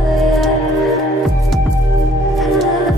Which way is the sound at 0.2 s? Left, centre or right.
Centre.